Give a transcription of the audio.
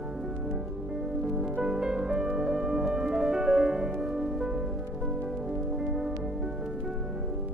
(no speech)